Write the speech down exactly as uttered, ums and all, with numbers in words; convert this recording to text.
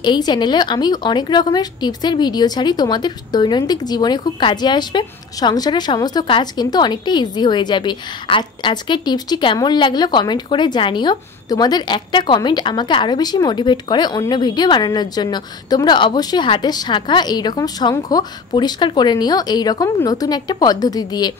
এই চ্যানেলে আমি অনেক রকমের টিপসের ভিডিও ছাড়ি, তোমাদের দৈনন্দিন জীবনে খুব কাজে আসবে, সংসারের সমস্ত কাজ কিন্তু অনেকটা ইজি হয়ে যাবে। আর আজকের টিপসটি কেমন লাগলো কমেন্ট করে জানিও। তোমাদের একটা কমেন্ট আমাকে আরও বেশি মোটিভেট করে অন্য ভিডিও বানানোর জন্য। তোমরা অবশ্যই হাতের শাঁখা এইরকম শঙ্খ পরিষ্কার করে নিও এইরকম নতুন একটা পদ্ধতি দিয়ে।